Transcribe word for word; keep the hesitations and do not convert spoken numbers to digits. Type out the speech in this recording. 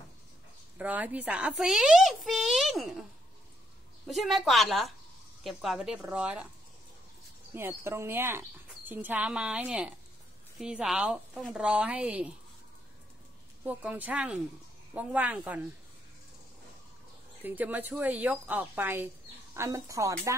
รอให้พี่สาวอ่ะฟิงฟิง มาช่วยแม่กวาดเหรอเก็บกวาดไปเรียบร้อยแล้ว เนี่ยตรงเนี้ยชิงช้าไม้เนี่ย พี่สาวต้องรอให้ พวกกองช่าง ว่างๆก่อน ถึงจะมาช่วยยกออกไปอันมันถอดได้